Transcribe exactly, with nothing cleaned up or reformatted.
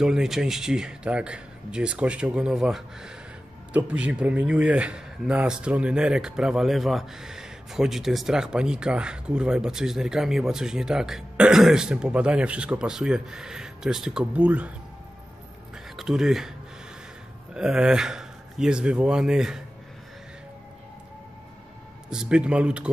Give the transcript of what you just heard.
Dolnej części, tak, gdzie jest kość ogonowa, to później promieniuje na strony nerek, prawa, lewa. Wchodzi ten strach, panika, kurwa, chyba coś z nerkami, chyba coś nie tak. Jestem po badaniach, wszystko pasuje. To jest tylko ból, który e, jest wywołany zbyt malutko.